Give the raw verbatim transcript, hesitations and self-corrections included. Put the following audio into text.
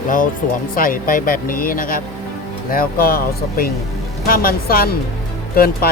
เราสวมใส่ไปแบบนี้นะครับ แล้วก็เอาสปริง ถ้ามันสั้นเกินไป